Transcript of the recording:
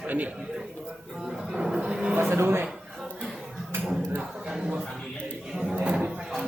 Ini. Bahasa Dunge.